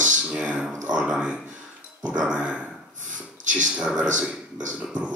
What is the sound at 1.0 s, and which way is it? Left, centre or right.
Speech, centre.